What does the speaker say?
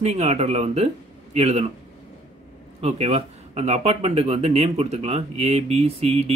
ஆர்டரில் வந்து எழுதணும். ஓகேவா? அந்த அப்பார்ட்மெண்ட்டுக்கு வந்து நேம் கொடுத்துக்கலாம். ABCD.